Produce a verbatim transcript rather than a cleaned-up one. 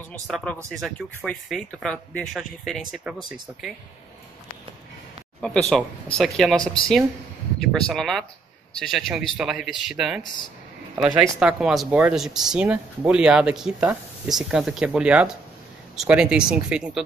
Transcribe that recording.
Vamos mostrar para vocês aqui o que foi feito para deixar de referência aí para vocês, tá ok? Bom, pessoal, essa aqui é a nossa piscina de porcelanato. Vocês já tinham visto ela revestida antes. Ela já está com as bordas de piscina boleada aqui, tá? Esse canto aqui é boleado. Os quarenta e cinco feito em todo